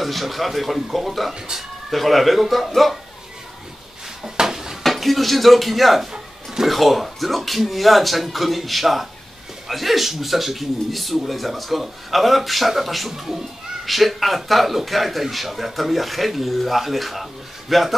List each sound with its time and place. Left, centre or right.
0.0 s a man's voice: centre
4.2 s a sound: centre
5.0 s a man's voice: centre